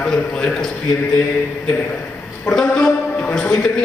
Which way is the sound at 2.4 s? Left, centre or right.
Centre.